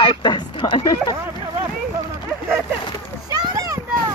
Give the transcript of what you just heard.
Life vest on.